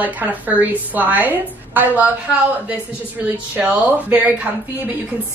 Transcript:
Like kind of furry slides. I love how this is just really chill, very comfy, but you can